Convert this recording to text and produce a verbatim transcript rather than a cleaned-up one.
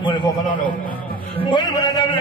Ngɔni fɔ bala dɔn. Ngɔni mana daminɛ.